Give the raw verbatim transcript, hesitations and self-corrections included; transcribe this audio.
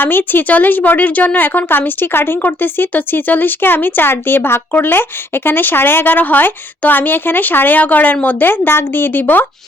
আমি ছিচল্লিশ বডির জন্য এখন কামিজটি কাটিং করতেছি। তো ছিচল্লিশকে আমি চার দিয়ে ভাগ করলে এখানে সাড়ে এগারো হয়। তো আমি এখানে সাড়ে এগারোর মধ্যে দাগ দিয়ে দিব।